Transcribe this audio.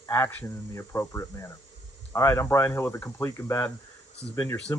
Action in the appropriate manner. All right, I'm Brian Hill with The Complete Combatant. This has been your Simple